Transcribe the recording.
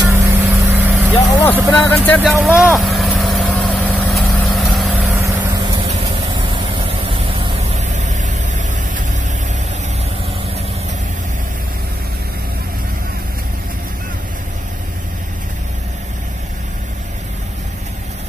Ya Allah, sebenarnya kencet ya Allah.